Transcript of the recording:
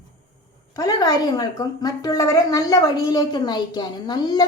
പല കാര്യങ്ങൾക്കും മറ്റുള്ളവരെ നല്ല വഴിയിലേക്ക് നയിക്കാനും നല്ല